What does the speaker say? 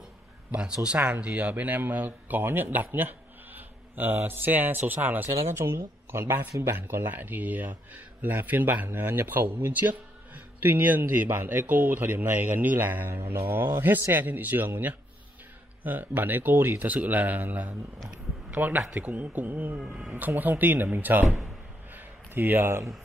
Bản số sàn thì bên em có nhận đặt nhá. Xe số sàn là xe lắp ráp trong nước, còn ba phiên bản còn lại thì là phiên bản nhập khẩu nguyên chiếc. Tuy nhiên thì bản Eco thời điểm này gần như là nó hết xe trên thị trường rồi nhá. Bản Eco thì thật sự là các bác đặt thì cũng không có thông tin để mình chờ. Thì.